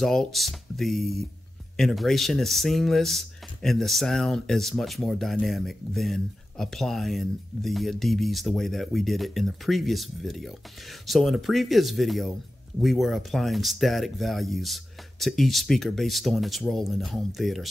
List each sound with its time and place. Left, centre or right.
0.0 s speech: centre